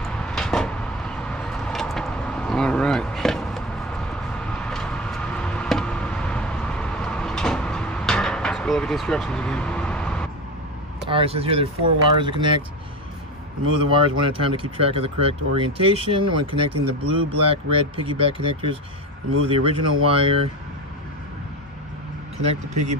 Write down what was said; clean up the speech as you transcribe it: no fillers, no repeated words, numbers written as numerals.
All right. Let's go look at the instructions again. All right, it says here there are 4 wires to connect. Remove the wires one at a time to keep track of the correct orientation. When connecting the blue, black, red piggyback connectors, remove the original wire. Connect the piggyback.